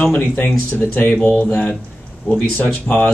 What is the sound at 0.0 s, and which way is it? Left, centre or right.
Speech, left.